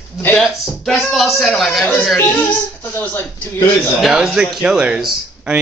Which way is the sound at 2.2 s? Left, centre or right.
Left.